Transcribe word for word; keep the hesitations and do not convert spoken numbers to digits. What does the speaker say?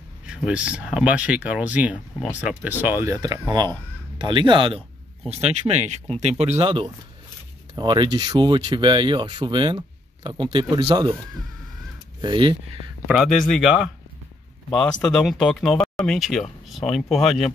Deixa eu ver se... Abaixei, Carolzinha, vou mostrar pro pessoal ali atrás. Olha lá, ó. Tá ligado, ó, constantemente, com temporizador. Tem hora de chuva tiver aí, ó, chovendo, tá com temporizador. E aí, pra desligar, basta dar um toque novamente aí, ó. Só uma empurradinha.